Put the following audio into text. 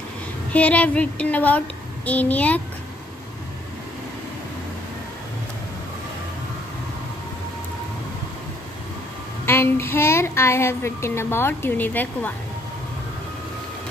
Here I have written about ENIAC. And here I have written about UNIVAC 1.